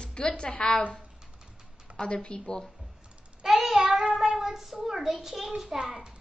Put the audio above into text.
It's good to have other people. Hey, I don't have my wood sword. They changed that.